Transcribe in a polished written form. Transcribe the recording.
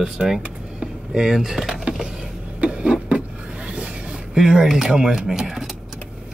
This thing, and he's ready to come with me.